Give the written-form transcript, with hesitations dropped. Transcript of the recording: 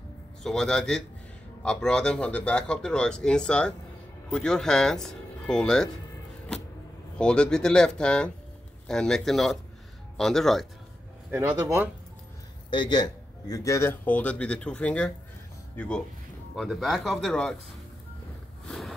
So what I did, I brought them from the back of the rugs inside. Put your hands, pull it, hold it with the left hand, and make the knot on the right. Another one, again, you get it, hold it with the two finger, you go on the back of the rugs.